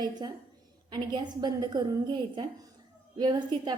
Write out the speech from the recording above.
आणि गॅस बंद करून घ्यायचा. व्यवस्थित.